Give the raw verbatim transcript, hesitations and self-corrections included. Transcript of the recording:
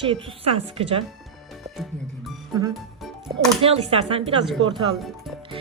Şeyi tut sen sıkıca. Tutmuyor değil mi? Hı hı. Ortaya al istersen. Birazcık ortaya al.